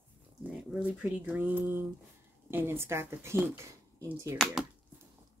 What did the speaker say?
That really pretty green, and it's got the pink interior.